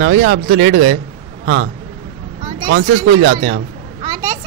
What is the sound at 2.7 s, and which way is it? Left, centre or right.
Speech, right.